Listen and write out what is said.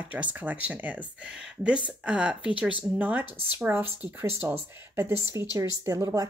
Dress collection is. This features not Swarovski crystals, but this features the little black